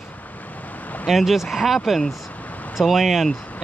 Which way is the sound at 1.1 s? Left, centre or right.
Centre.